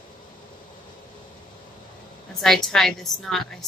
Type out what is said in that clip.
As I tie this knot, I